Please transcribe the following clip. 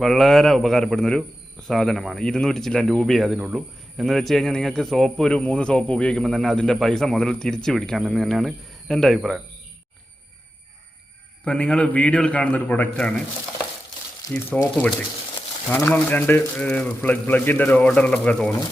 വളരെ ഉപകാരപ്പെടുന്നൊരു സാധനമാണ്. 200 ചില്ലാൻ രൂപയേ അതിനുള്ളൂ. എന്ന് വെച്ച് കഴിഞ്ഞാൽ നിങ്ങൾക്ക് സോപ്പ് ഒരു 3 സോപ്പ് ഉപയോഗിക്കുമ്പോൾ തന്നെ അതിന്റെ പൈസ മുതൽ തിരിച്ചു പിടിക്കാമെന്ന് തന്നെയാണ് എന്റെ അഭിപ്രായം. ഇപ്പം നിങ്ങൾ വീഡിയോയിൽ കാണുന്നൊരു പ്രൊഡക്റ്റാണ് ഈ സോപ്പ് പെട്ടി. കാണുമ്പം രണ്ട് പ്ലഗിന്റെ ഒരു ഓർഡറിലൊക്കെ തോന്നും.